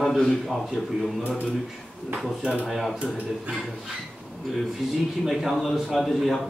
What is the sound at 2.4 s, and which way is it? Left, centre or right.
Speech, centre.